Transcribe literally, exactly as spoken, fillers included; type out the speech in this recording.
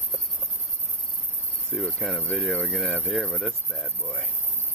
See what kind of video we're gonna have here with this bad boy.